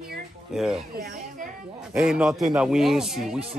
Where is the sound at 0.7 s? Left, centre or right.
Right.